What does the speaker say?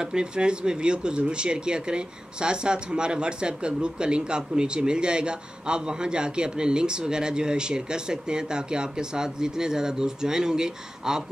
अपने फ्रेंड्स में वीडियो को ज़रूर शेयर किया करें। साथ साथ हमारा व्हाट्सएप का ग्रुप का लिंक आपको नीचे मिल जाएगा, आप वहां जाके अपने लिंक्स वगैरह जो है शेयर कर सकते हैं, ताकि आपके साथ जितने ज़्यादा दोस्त ज्वाइन होंगे आपको।